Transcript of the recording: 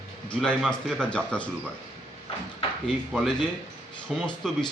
জুলাই মাস থেকে তার যাত্রা শুরু করে। এই কলেজে সমস্ত বিষয়।